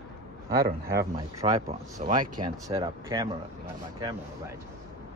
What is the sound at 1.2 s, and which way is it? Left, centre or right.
Speech, centre.